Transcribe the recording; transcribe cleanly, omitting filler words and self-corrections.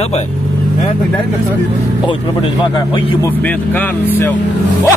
Rapaz? É, tem 10 mil inscritos. Ô, pelo amor de Deus, devagar. Olha o movimento, cara do céu. Ó!